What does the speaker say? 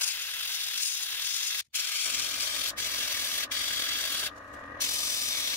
(no speech)